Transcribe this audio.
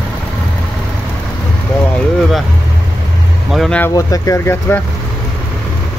Be van lőve. Nagyon el volt tekergetve.